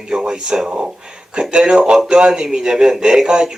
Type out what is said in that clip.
경우가 있어요. 그때는 어떠한 의미냐면 내가